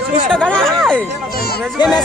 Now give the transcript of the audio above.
इसका गाना है। ये मैं।